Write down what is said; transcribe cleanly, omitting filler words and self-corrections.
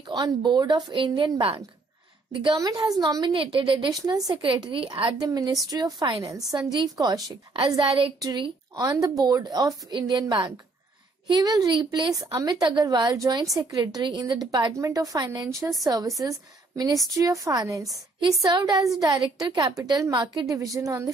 On board of Indian Bank. The government has nominated Additional Secretary at the Ministry of Finance, Sanjeev Kaushik, as Directory on the board of Indian Bank. He will replace Amit Agarwal, Joint Secretary in the Department of Financial Services, Ministry of Finance. He served as Director Capital Market Division on the